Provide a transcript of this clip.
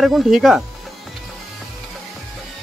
कु'न ठीक आ?